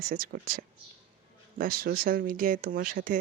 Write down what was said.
Message করছে বা social মিডিয়ায় তোমার সাথে।